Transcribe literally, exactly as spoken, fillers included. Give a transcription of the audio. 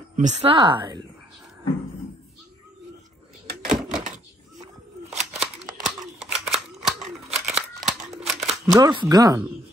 Missile, Nerf gun.